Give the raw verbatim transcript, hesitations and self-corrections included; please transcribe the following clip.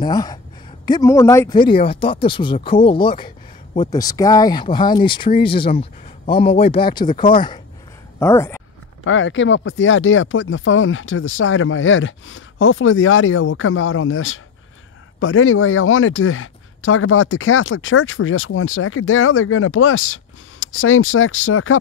Now, get more night video. I thought this was a cool look with the sky behind these trees as I'm on my way back to the car. All right. All right, I came up with the idea of putting the phone to the side of my head. Hopefully the audio will come out on this. But anyway, I wanted to talk about the Catholic Church for just one second. Now they're gonna bless same-sex uh, couples.